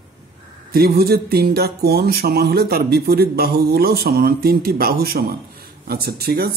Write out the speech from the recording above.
ত্রিভুজের তিনটা কোণ সমান হলে তার বিপরীত বাহুগুলো সমান, মানে তিনটি বাহু সমান। আচ্ছা ঠিক আছে।